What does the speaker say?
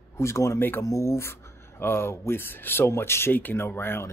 Who's going to make a move with so much shaking around?